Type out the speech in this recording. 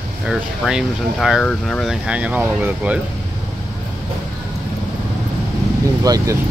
There's frames and tires and everything hanging all over the place. Seems like this